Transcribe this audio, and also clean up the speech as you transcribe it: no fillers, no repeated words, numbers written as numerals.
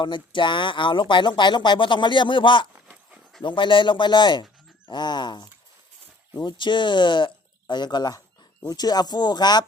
นะจ๊ะเอาลงไปลงไปลงไปบ่ต้องมาเลียมือเพาะ ลงไปเลยลงไปเลย หนูชื่อ อะไรยังก่อนล่ะหนูชื่ออาฟูครับ